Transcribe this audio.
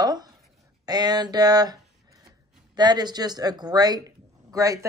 And that is just a great, great thing.